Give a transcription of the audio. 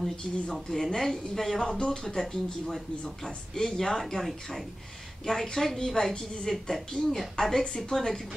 Utilise en PNL, il va y avoir d'autres tappings qui vont être mis en place. Et il y a Gary Craig. Gary Craig, lui, va utiliser le tapping avec ses points d'acupuncture.